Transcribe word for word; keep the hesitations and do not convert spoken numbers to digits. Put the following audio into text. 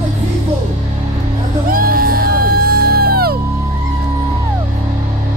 People at the wrong times.